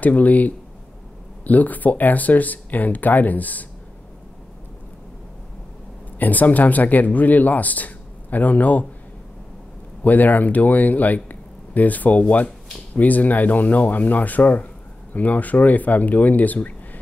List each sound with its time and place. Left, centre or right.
0.0 s speech: left
6.1 s speech: left
10.0 s speech: left